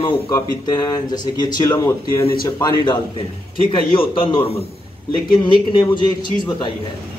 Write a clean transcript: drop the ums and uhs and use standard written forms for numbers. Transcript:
हुक्का पीते हैं, जैसे कि ये चिलम होती है, नीचे पानी डालते हैं, ठीक है, ये होता नॉर्मल। लेकिन निक ने मुझे एक चीज़ बताई है।